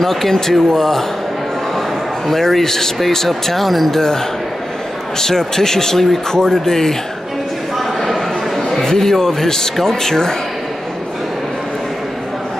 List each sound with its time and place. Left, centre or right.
0.0 s speech: centre
2.2 s speech: centre
5.2 s speech: centre
8.0 s a sound: centre
8.8 s speech: centre